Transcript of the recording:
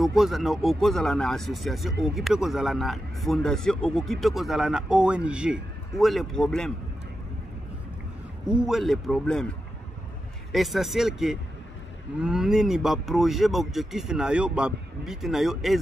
Okozala na association, okoki mpe kozala na fondation, okoki mpe kozala na ONG. Où est le problème? Où est le problème? Essentiel ke nini, baprojet, baobjectif na yo, babit na yo.